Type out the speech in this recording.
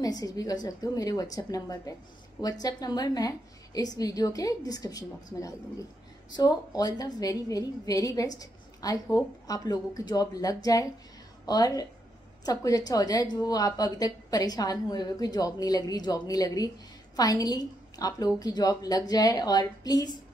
Message भी कर सकते हो मेरे व्हाट्सएप नंबर पे। व्हाट्सएप नंबर मैं इस वीडियो के डिस्क्रिप्शन बॉक्स में डाल दूँगी। So all the very very very best. I hope आप लोगों की जॉब लग जाए और सब कुछ अच्छा हो जाए। जो आप अभी तक परेशान हुए हो कि जॉब नहीं लग रही, जॉब नहीं लग रही, फाइनली आप लोगों की जॉब लग जाए। और प्लीज़।